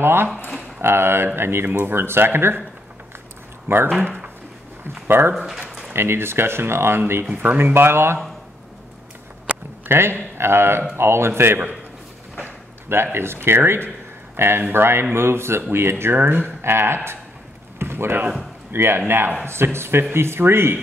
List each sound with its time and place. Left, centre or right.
0.0 s speech: right
3.6 s speech: right
5.3 s speech: centre
5.9 s speech: right
9.5 s a sound: right
9.8 s a man's voice: right
12.8 s speech: right
13.8 s a sound: right
14.7 s speech: right
17.7 s a sound: right
18.7 s speech: right